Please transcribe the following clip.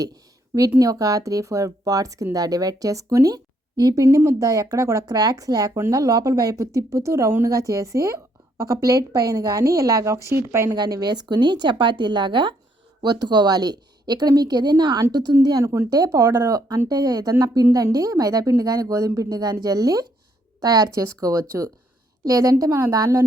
వీటిని ఒక 3-4 పార్ట్స్ కింద డివైడ్ చేసుకుని ఈ పిండి ముద్ద ఎక్కడ కూడా క్రాక్స్ లేకుండా లోపల వైపు తిప్పుతూ రౌండ్గా చేసి ఒక ప్లేట్ పైన కానీ ఇలాగ ఒక షీట్ పైన కానీ వేసుకుని చపాతీలాగా ఒత్తుకోవాలి. ఇక్కడ మీకు ఏదైనా అంటుతుంది అనుకుంటే పౌడర్ అంటే ఏదన్నా పిండి అండి, మైదా పిండి కానీ గోధుమ పిండి కానీ జల్లి తయారు చేసుకోవచ్చు. లేదంటే మనం దానిలో.